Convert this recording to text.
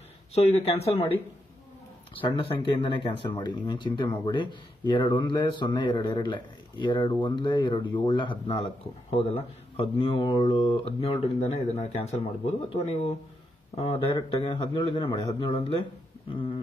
So ಈಗ cancel ಮಾಡಿ, ಸಣ್ಣ ಸಂಖ್ಯೆಯಿಂದನೇ ಕ್ಯಾನ್ಸಲ್ ಮಾಡಿ, ನೀವೇನು ಚಿಂತೆ ಮಾಡಬೇಡಿ. 2 ಒಂದ್ಲೆ 0, 2 ಎರಡ್ಲೆ 2 ಒಂದ್ಲೆ 2 ಏಳ 14, ಹೌದಲ್ಲ? 17ರಿಂದನೇ ಇದನ್ನು ಕ್ಯಾನ್ಸಲ್ ಮಾಡ್ಬೋದು, ಅಥವಾ ನೀವು ಡೈರೆಕ್ಟಾಗಿ 17ರಿಂದನೇ ಮಾಡಿ. 17 ಒಂದ್ಲೆ.